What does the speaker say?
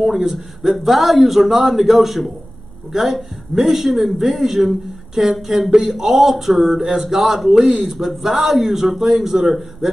Morning is that values are non-negotiable. Okay? Mission and vision can be altered as God leads, but values are things that